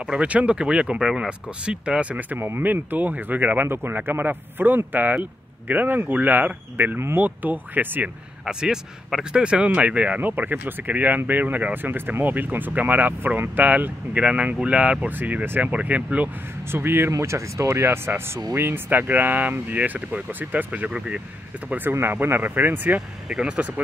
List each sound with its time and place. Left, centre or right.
0.0 s speech: centre
8.5 s speech: centre
16.7 s speech: right
17.1 s speech: right
23.2 s speech: centre